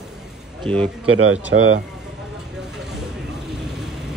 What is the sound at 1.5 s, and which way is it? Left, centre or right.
Speech, right.